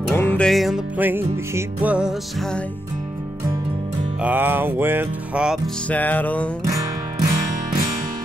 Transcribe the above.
One day on the plane, the heat was high. I went hop saddle.